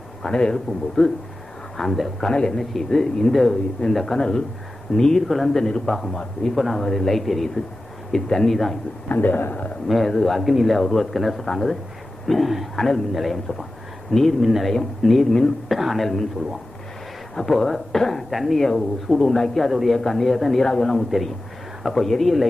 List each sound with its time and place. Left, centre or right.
0.2 s a man's voice: centre
2.2 s speech: centre
9.0 s a man's voice: left
9.8 s speech: centre
10.4 s speech: centre
10.7 s speech: centre
17.3 s speech: centre
19.7 s speech: centre
20.0 s speech: centre
20.7 s speech: centre